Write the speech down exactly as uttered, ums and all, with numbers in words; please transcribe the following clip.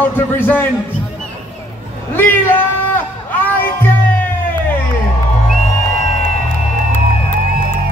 To present Lila Iké!